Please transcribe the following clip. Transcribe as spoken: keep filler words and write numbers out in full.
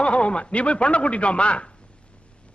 ஆமா, நீ போய் பொண்ணை கூட்டிட்டு வாம்மா.